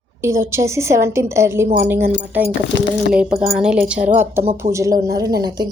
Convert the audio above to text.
ఇది వచ్చేసి 17th early morning అనమాట. ఇంకా పిల్లల్ని లేపగానే లేచారు. అత్తమ్మ పూజలో ఉన్నారు. నేనైతే.